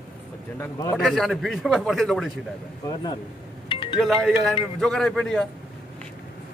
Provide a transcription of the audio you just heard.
పట్టుకొచ్చి ఆయన బీజేపీ పట్టుకొచ్చి లోపడేసిండు ఆయన. ఇక ఆయన జోకర్ అయిపోయింది ఇక.